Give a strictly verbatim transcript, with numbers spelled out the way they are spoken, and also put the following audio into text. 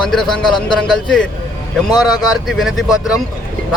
మందిర సంఘాలు అందరం కలిసి ఎంఆర్ఓ గారికి వినతి పత్రం.